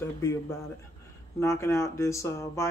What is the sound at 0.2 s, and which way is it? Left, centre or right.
Speech, centre.